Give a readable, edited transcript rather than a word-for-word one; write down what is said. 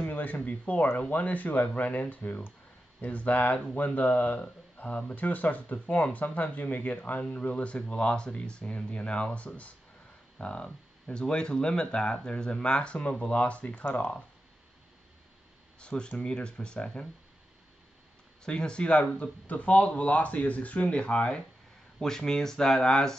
Simulation before, and one issue I've ran into is that when the material starts to deform, sometimes you may get unrealistic velocities in the analysis. There's a way to limit that. There's a maximum velocity cutoff. Switch to meters per second. So you can see that the default velocity is extremely high, which means that as